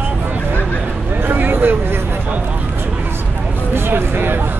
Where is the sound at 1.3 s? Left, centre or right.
Right.